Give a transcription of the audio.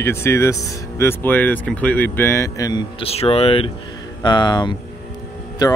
You can see this blade is completely bent and destroyed. They're